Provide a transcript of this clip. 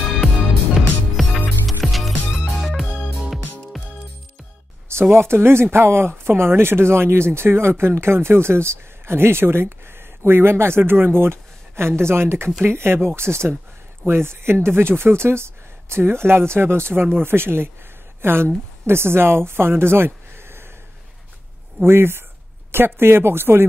So after losing power from our initial design using two open cone filters and heat shielding, we went back to the drawing board and designed a complete airbox system with individual filters to allow the turbos to run more efficiently. And this is our final design. We've kept the airbox volume